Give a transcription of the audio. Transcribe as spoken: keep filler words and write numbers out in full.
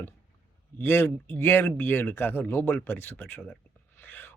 இயற் இயற்பியலுக்காக நோபல் பரிசு பெற்றவர்.